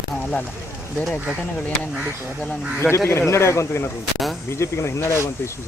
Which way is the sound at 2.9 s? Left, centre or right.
Left.